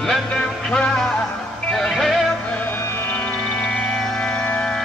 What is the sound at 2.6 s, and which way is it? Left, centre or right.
Music, left.